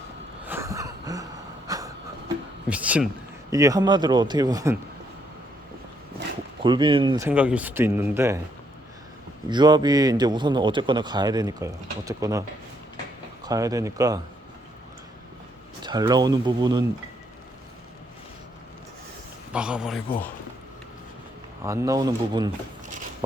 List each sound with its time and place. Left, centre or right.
0.4 s a sound: centre
2.6 s a man's voice: centre
6.6 s a man's voice: centre
9.5 s a man's voice: centre
15.8 s a man's voice: centre
19.5 s speech: centre
21.6 s a man's voice: centre